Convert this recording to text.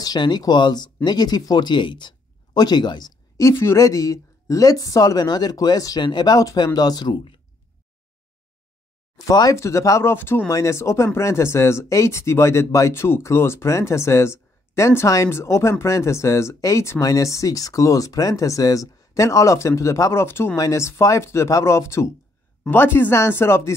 Equals negative 48. Okay guys, if you're ready, let's solve another question about PEMDAS rule. 5 to the power of 2 minus open parenthesis 8 divided by 2 close parenthesis, then times open parenthesis 8 minus 6 close parenthesis, then all of them to the power of 2 minus 5 to the power of 2. What is the answer of this?